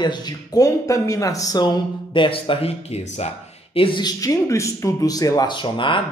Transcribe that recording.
De contaminação desta riqueza. Existindo estudos relacionados.